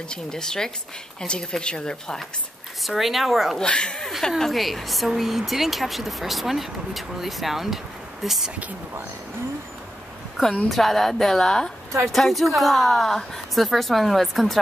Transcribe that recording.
17 districts and take a picture of their plaques. So right now we're at one. Okay, so we didn't capture the first one, but we totally found the second one. Contrada della Tartuca. So the first one was